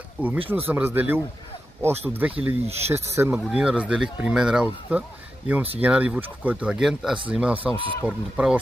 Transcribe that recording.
Умишлено съм разделил още от 2006-2007 година, разделих при мен работата. Имам си Геннадий Вучков, който е агент, аз се занимавам само с спортното право.